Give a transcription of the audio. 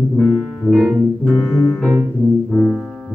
(no speech)